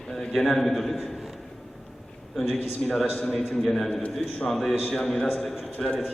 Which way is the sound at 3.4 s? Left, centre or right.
Centre.